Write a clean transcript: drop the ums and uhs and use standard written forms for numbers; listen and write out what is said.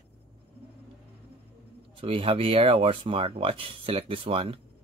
So we have here our smartwatch. Select this one.